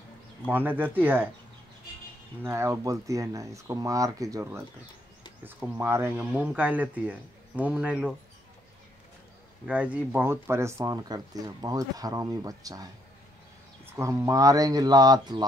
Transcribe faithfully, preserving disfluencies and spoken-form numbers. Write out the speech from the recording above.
बहने देती है नहीं और बोलती है नहीं, इसको मार की ज़रूरत है, इसको मारेंगे। मोम काहे लेती है, मोम नहीं लो। गाइस ये बहुत परेशान करती है, बहुत हरामी बच्चा है, इसको हम मारेंगे लात लात।